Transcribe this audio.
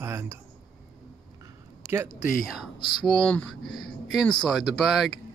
And get the swarm inside the bag.